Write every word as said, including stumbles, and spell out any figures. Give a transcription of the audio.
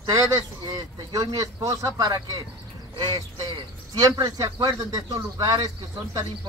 Ustedes, este, yo y mi esposa, para que este, siempre se acuerden de estos lugares que son tan importantes.